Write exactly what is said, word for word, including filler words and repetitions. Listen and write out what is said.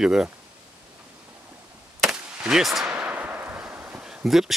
Да. Есть. Дыр...